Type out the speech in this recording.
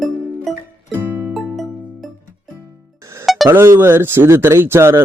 Hello yours, இது திரைச்சாரல்.